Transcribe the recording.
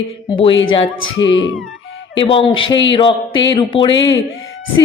বয়ে যাচ্ছে এবং সেই রক্তের উপরে শ্রী